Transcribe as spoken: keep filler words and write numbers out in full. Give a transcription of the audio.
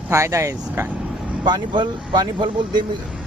फायदा है इसका? पानी फल, पानी फल बोलते हैं।